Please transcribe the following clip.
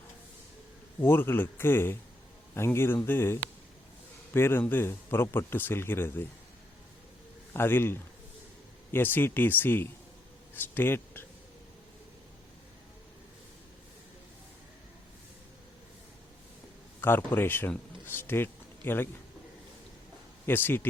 ஊர்களுக்கு அங்கிருந்து பேருந்து புறப்பட்டு செல்கிறது. அதில் SETC state corporation state SET.